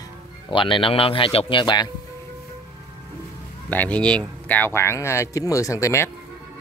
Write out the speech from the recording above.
Hoành này non non 20 nha các bạn. Đàn thiên nhiên cao khoảng 90 cm.